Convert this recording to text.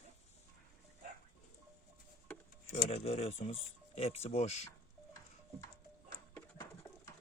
Şöyle görüyorsunuz. Hepsi boş.